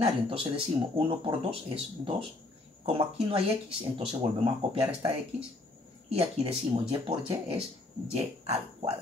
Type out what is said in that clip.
Entonces decimos 1 por 2 es 2. Como aquí no hay x, entonces volvemos a copiar esta x. Y aquí decimos y por y es y al cuadrado.